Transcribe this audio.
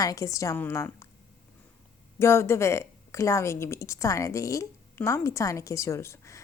Keseceğim bundan. Gövde ve klavye gibi iki tane değil. Bundan bir tane kesiyoruz.